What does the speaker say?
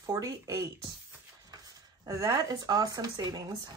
48. That is awesome savings.